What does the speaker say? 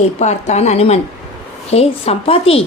பார்த்தான் அனுமன். ஹே சம்பாதி!